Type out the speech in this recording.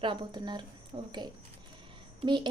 రాబోతున్నారు. ఓకే, మీ.